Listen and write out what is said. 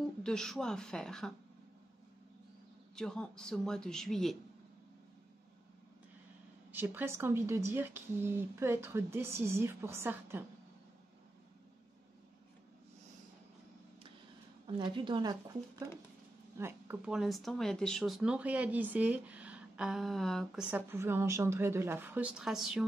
De choix à faire durant ce mois de juillet. J'ai presque envie de dire qu'il peut être décisif pour certains. On a vu dans la coupe, ouais, que pour l'instant, il y a des choses non réalisées, que ça pouvait engendrer de la frustration.